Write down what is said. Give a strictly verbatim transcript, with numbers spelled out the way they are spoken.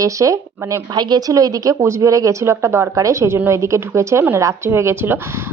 এসে মানে ভাই গেছিলো এইদিকে কুচবিহারে গেছিলো একটা দরকারে, সেই জন্য এদিকে ঢুকেছে, মানে রাত্রি হয়ে গেছিলো।